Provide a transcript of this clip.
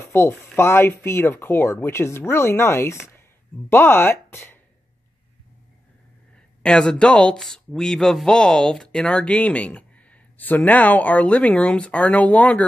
Full 5 feet of cord, which is really nice, but as adults, we've evolved in our gaming. So now our living rooms are no longer